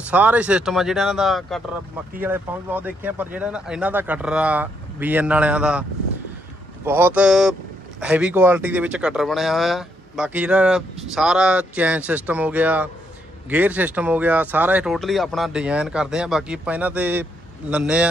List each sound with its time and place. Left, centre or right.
0.1 s speech: centre